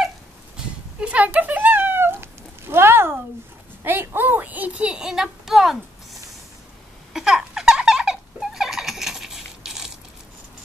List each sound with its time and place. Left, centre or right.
0.6 s cat: centre; by 3.2 s right
3.8 s speech: right; by 6.2 s centre
7.2 s baby laughter: centre